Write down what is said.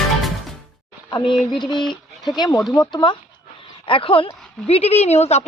আমি বিটিভি থেকে মধুমত্তমা। এখন বিটিভি নিউজ।